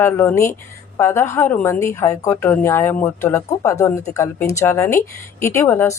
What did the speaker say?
రాష్ట్రాల్లోని 16 మంది హైకోర్టు న్యాయమూర్తులకు పదోన్నతి కల్పించాలని ఇటీవల.